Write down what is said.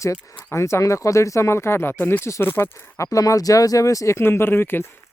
आणि चांगल्या क्वालिटीचा माल काढला तर निश्चित स्वरूपात आपला माल ज्या ज्यावेळेस एक नंबर विकेल.